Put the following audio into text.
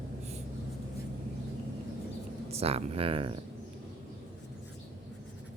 35